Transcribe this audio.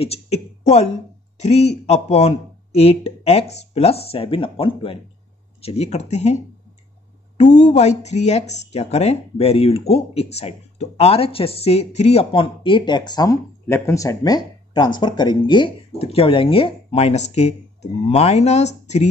Is equal 3/8x plus 7/12। चलिए करते हैं। 2/3x क्या करें, वेरिएबल को एक साइड, तो RHS से 3/8x हम left hand side में ट्रांसफर करेंगे तो क्या हो जाएंगे माइनस के, तो -3।